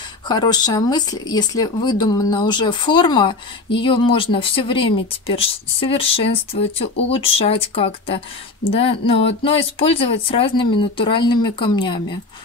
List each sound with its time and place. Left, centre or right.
0.3 s speech: centre